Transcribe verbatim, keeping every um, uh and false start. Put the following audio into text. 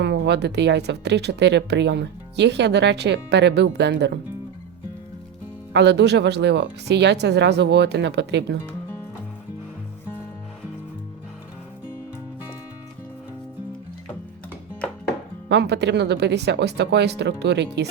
Вводити яйця в три-чотири прийоми. Їх я, до речі, перебив блендером. Але дуже важливо, всі яйця зразу вводити не потрібно. Вам потрібно добитися ось такої структури тіста.